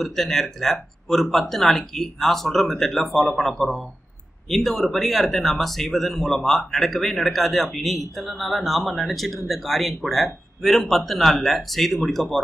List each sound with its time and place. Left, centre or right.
0.0 s speech: centre